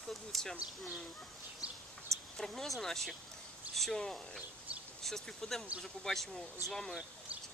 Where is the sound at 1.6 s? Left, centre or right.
Right.